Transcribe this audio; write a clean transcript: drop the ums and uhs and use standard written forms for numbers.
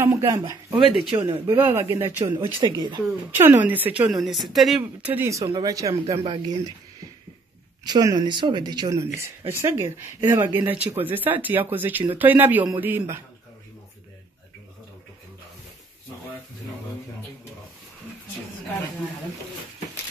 Amugamba obedde kyono bwe baba bagenda kyono okitegeera kyonoonese kyonoonese teri nsonga lwaki amugamba agende kyonoonese obedde kyonoonese okitegeera era bagenda kikozesa nti yakoze kino tolina by'omulimba.